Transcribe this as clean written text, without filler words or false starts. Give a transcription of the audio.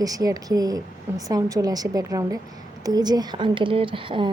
বেশি আর কি সাউন্ড চলে আসে ব্যাকগ্রাউন্ডে। তো এই যে আঙ্কেলের।